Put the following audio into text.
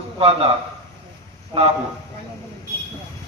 Pushpa Das, Shahpur.